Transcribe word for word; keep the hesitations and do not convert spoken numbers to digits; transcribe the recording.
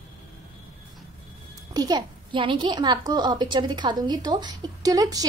ठीक है, यानी कि मैं आपको पिक्चर भी दिखा दूंगी। तो एक ट्यूलिप।